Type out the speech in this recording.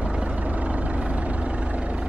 (no speech)